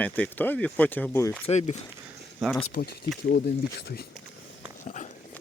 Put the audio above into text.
Знаєте, і в той бік потяг був, і в цей бік. Зараз потяг тільки один бік стоїть.